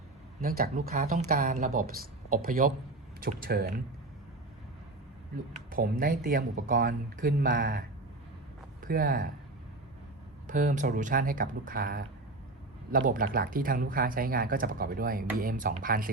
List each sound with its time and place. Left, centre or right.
0.4 s speech: right
5.7 s speech: right
10.4 s speech: right